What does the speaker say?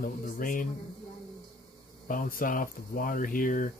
The rain bounce off the water here.